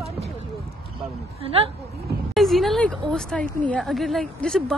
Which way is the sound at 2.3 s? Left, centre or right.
Centre.